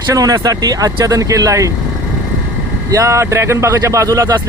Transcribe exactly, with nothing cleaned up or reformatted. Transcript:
होण्यासाठी आच्छादन केलेलं आहे. या ड्रॅगन बागाच्या बाजूलाच असले.